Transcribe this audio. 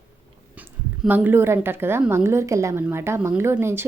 మంగళూరు అంటారు కదా, మంగళూరుకి వెళ్ళామన్నమాట. మంగళూరు నుంచి.